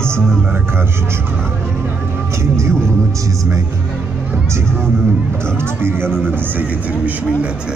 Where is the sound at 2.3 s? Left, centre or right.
Right.